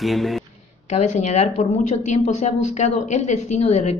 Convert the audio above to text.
Cabe señalar, por mucho tiempo se ha buscado el destino de